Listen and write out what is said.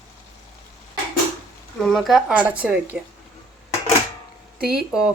നമുക്ക് അടച്ച് വയ്ക്കാം. തീ ഓഫ്.